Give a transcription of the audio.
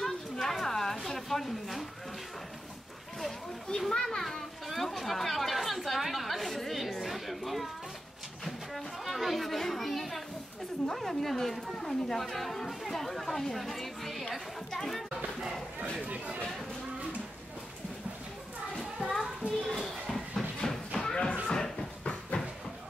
Ja, ich bin da vorne, Nina. Und die Mama. Sollen wir mal gucken, ob wir auf der anderen Seite noch andere sehen? Es ist ein neuer wieder. Nee, guck mal, Mila. Da, komm mal hier. Ja, siehst du?